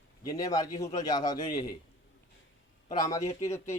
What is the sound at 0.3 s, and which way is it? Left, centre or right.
Speech, centre.